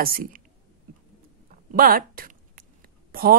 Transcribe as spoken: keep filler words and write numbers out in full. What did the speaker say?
But.